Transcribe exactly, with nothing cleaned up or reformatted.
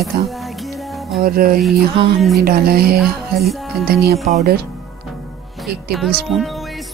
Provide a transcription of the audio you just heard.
था। और यहाँ हमने डाला है धनिया पाउडर एक टेबलस्पून।